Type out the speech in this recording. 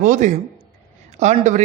போது ஆண்டவர்.